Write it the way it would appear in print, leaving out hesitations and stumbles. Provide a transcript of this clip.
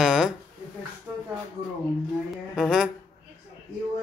Это что-то огромное. Ага. И